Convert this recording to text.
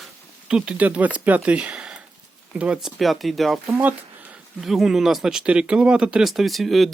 Тут йде 25 йде автомат. Двигун у нас на 4 кВт, 308.